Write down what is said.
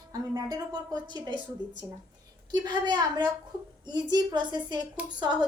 আমি ম্যাটের ওপর করছি তাই শু দিচ্ছি না। কিভাবে আমরা খুব ইজি প্রসেসে খুব সহজ।